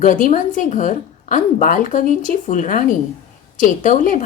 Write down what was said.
गदिमांचे घर अन बालकवींची फुलराणी चेतवले.